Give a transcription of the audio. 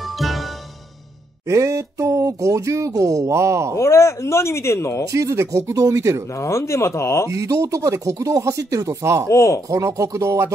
50号は、あれ何見てんの？地図で国道見てる。なんでまた？移動とかで国道走ってるとさ、この国道は